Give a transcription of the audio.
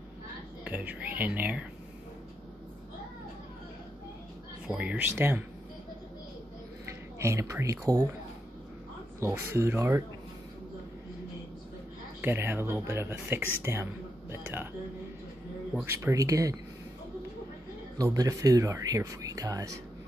Goes right in there for your stem. Ain't it pretty cool? Little food art. Gotta have a little bit of a thick stem, but works pretty good. A little bit of food art here for you guys.